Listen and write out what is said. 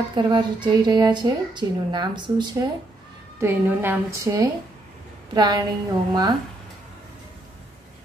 કરવા જઈ રહ્યા છે, જેનું નામ શું છે? તો એનું નામ છે પ્રાણીઓમાં.